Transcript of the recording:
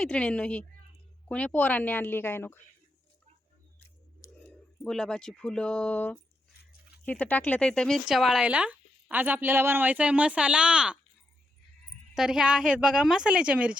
मैत्रिणींनो, ही कोणी पोरांनी आणली काय नको. गुलाबाची फुलं इथं टाकल्या तर इथं मिरच्या वाळायला. आज आपल्याला बनवायचा आहे मसाला. तर ह्या आहेत बघा मसाल्याच्या मिरच्या.